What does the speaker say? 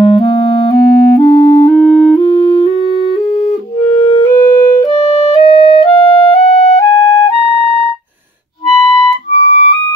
(no speech)